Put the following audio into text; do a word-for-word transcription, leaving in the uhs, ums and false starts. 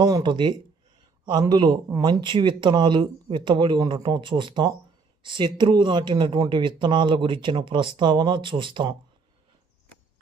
ఉంటుంది. అందులో మంచి విత్తనాలు విత్తబడి ఉండటం చూస్తాం. శత్రువు నాటినటువంటి విత్తనాల గురించిన ప్రస్తావన చూస్తాం.